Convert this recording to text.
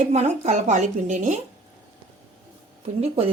మనం కలపాలి పిండిని. పిండి కొద్ది.